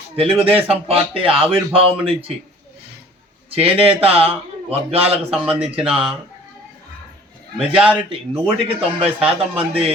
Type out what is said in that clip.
Telugu Desam party ఆవిర్భావం నుంచి చేనేత వర్గాలకు సంబంధించిన మెజారిటీ 100కి 90% మంది.